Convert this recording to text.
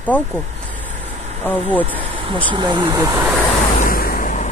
Палку. А вот, машина едет.